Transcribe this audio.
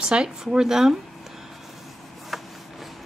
Website for them.